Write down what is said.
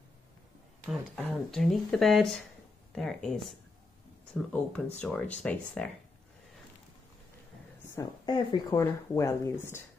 And underneath the bed, there is some open storage space there. So every corner well used.